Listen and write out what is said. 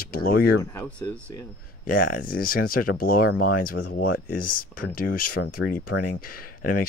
Blow your houses, yeah. Yeah, it's going to start to blow our minds with what is produced from 3D printing, and it makes